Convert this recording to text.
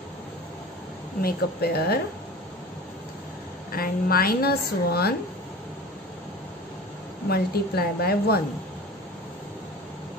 Make a pair and minus 1 multiply by 1.